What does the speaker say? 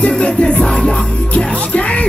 Desire. Cash game.